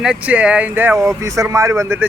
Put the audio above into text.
NHAIന്റെ ഓഫീസർമാർ വന്നിട്ട്.